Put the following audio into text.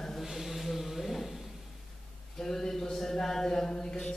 Secondo voi? Vi avevo detto osservate la comunicazione.